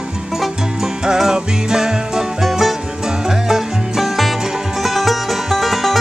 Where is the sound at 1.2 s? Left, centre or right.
Centre.